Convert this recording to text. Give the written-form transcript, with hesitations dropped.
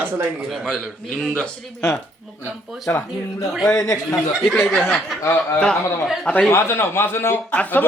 असं लाईन घे. माझ्या निमदा. श्री मुक्काम पोस्ट. चला, नेक्स्ट, इकडे इकडे हा. थांबा, थांबा. आता माझं नाव. असं.